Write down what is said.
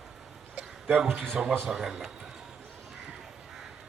त्या गोष्टी संवाद साधायला लागतात.